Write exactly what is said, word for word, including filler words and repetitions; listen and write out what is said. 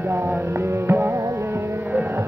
जाने वाले।